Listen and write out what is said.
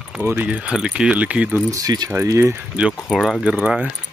और ये हल्की हल्की धुंध सी छाई है जो खोड़ा गिर रहा है।